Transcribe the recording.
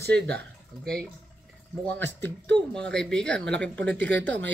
Salceda. Okay? Mukhang astig to, mga kaibigan. Malaking politika ito. May